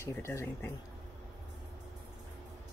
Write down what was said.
See if it does anything.